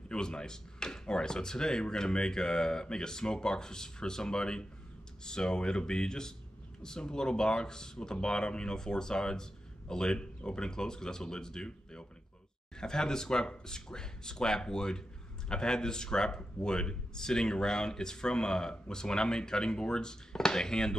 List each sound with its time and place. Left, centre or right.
0.1 s speech: left